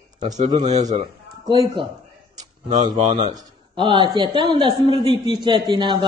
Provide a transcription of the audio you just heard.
Na Srebreno jezero. Koliko? Nas 12. A, će tamo da smrdi pičetina.